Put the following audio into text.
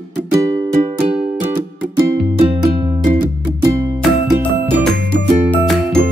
(no speech)